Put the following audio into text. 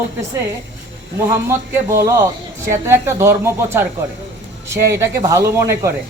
বলতেছে, মুহাম্মদকে বলো সে তো একটা ধর্ম প্রচার করে, সে এটাকে ভালো মনে করে।